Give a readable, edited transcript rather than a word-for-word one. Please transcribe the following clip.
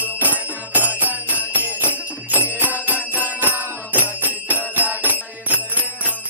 (no speech)